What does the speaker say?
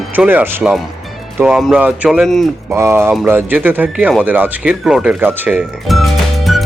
চলে আসলাম। তো আমরা চলেন, আমরা যেতে থাকি আমাদের আজকের প্লটের কাছে।